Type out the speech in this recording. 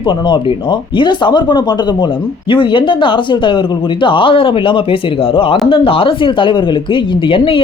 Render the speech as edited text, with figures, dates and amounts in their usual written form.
பண்ணணும் அப்படின்னும், இதை சமர்ப்பணம் பண்றது மூலம் இவர் எந்தெந்த அரசியல் தலைவர்கள் குறித்து ஆதாரம் இல்லாம பேசியிருக்காரோ அந்தந்த அரசியல் தலைவர்களுக்கு இந்த NIA.